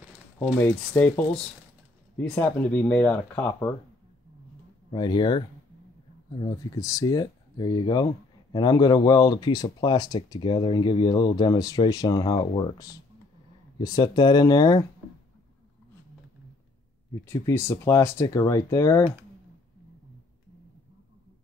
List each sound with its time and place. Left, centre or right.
0.4 s speech: centre
4.9 s speech: centre
17.1 s speech: centre